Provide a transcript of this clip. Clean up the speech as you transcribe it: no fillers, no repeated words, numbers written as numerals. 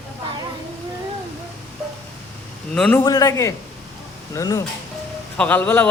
ননু বলে ডাকে। ননু সকালবেলা।